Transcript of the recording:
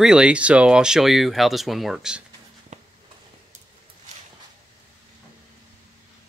Freely, so I'll show you how this one works.